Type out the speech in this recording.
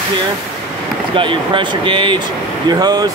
Here, it's got your pressure gauge, your hose.